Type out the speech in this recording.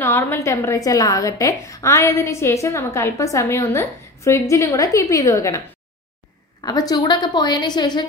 Normal ടെമ്പറേച്ചറിലാകട്ടെ. ആയതിനു ശേഷം നമുക്ക് അല്പസമയം ഒന്ന് ഫ്രിഡ്ജിലും കൂടെ കീപ്പ് ചെയ്ത് വെക്കണം. അപ്പോൾ ചൂടൊക്കെ പോയതിന് ശേഷം